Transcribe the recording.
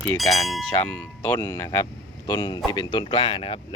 ที่การชำต้นนะครับ ต้นที่เป็นต้นกล้านะครับ